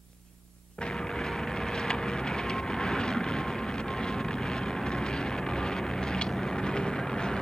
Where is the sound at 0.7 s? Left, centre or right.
Left.